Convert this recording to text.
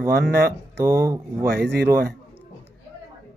1 है तो y 0 है।